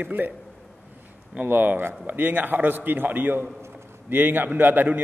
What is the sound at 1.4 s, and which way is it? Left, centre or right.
A man's voice, right.